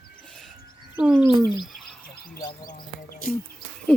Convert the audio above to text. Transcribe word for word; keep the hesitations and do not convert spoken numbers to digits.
ம்.